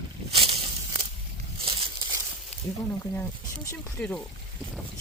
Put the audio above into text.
이거는 그냥 심심풀이로.